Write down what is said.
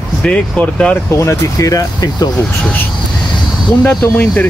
De cortar con una tijera estos buxus. Un dato muy interesante.